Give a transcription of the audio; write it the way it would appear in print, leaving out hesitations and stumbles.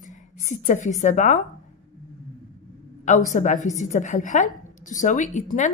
6 في 7 أو 7 في 6 بحال بحال تساوي.